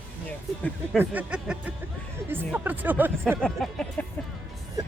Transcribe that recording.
Ні. Испортилося.